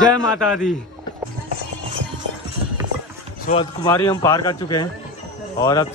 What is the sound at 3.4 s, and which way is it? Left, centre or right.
A man's voice, centre.